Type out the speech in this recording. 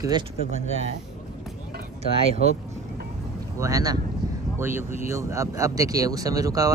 Request पे बन रहा है, तो I hope वो है ना वो ये वीडियो। अब देखिए उस समय रुका हुआ।